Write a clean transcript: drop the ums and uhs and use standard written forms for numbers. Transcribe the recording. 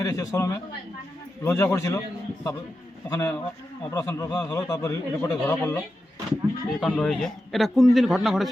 মেরেছে শোরুমে, লজ্জা করছিল। তারপর ওখানে অপারেশন টপারেশন হলো, তারপর রিপোর্টে ধরা পড়লো এই কাণ্ড হয়েছে। এটা কোন দিন ঘটনা ঘটেছে?